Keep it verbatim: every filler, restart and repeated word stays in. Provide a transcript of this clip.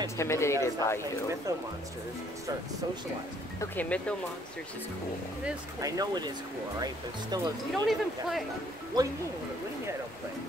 Intimidated by you. Mytho Monsters and start socializing. Okay, Mytho Monsters is cool. It is cool. I know it is cool, alright, but still. You don't even play. What do you mean? What do you mean I don't play?